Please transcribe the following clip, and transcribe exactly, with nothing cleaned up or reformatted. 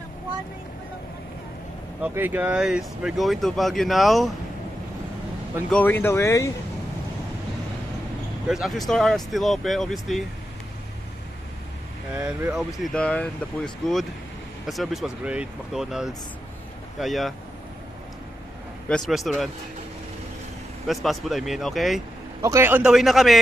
One nine pa lang. Okay guys, we're going to Baguio now. Ongoing in the way. There's actually store are still open, obviously. And we're obviously done. The food is good. The service was great. McDonald's. Yeah, yeah. Best restaurant. Best fast food, I mean, okay? Okay, on the way na kami.